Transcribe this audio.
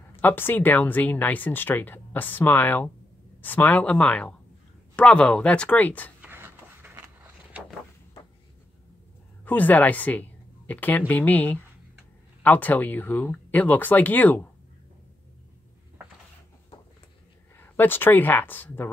Upsy downsy, nice and straight. A smile, smile a mile. Bravo, that's great. Who's that I see? It can't be me. I'll tell you who. It looks like you. Let's trade hats. The